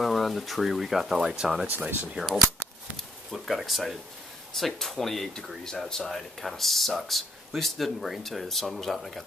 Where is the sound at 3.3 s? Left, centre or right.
Centre.